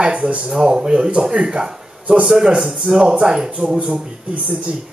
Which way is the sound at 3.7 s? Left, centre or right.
Right.